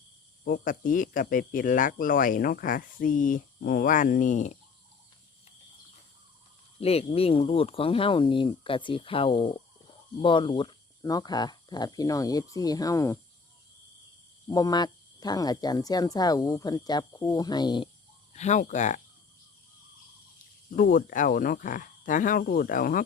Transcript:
ปกติก็ไปเป็นหลักร้อยเนาะค่ะ 4เมื่อวานนี้ เลขวิ่งรูดของเฮานี่ก็สิเข้า บ่หลุดเนาะค่ะ ถ้าพี่น้อง FC เฮา บ่มักทางอาจารย์เซียนซาอูเพิ่นจับคู่ให้ เฮากะ รูดเอาเนาะค่ะ ถ้าเฮารูดเอาเฮา